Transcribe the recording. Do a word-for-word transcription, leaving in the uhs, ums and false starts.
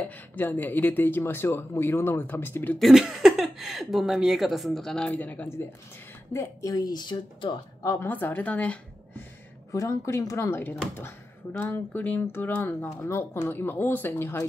じゃあね、入れていきましょう。もういろんなので試してみるっていうね。どんな見え方すんのかなみたいな感じで。で、よいしょっと。あ、まずあれだね。フランクリンプランナー入れないと。フランクリンプランナーの、この今、オーセンに入っ